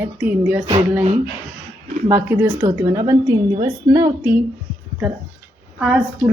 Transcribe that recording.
3 दिवस रील नाही, बाकी दिवस तर होती म्हणा, पण 3 दिवस नव्हती. तर आज.